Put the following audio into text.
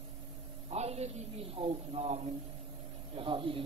Alle, die ihn aufnahmen, er hat ihnen